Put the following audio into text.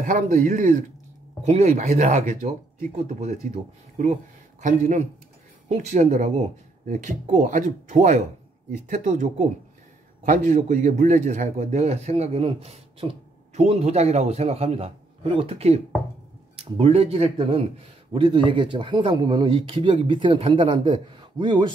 사람들 일일이 공력이 많이 들어가겠죠. 뒷것도 보세요. 뒤도. 그리고 간지는 홍치전대라고 깊고 아주 좋아요. 이 태토도 좋고 관지 좋고 이게 물레질 잘 거야. 내가 생각에는 참 좋은 도자기라고 생각합니다. 그리고 특히 물레질 할 때는 우리도 얘기했지만 항상 보면은 이 기벽이 밑에는 단단한데 위에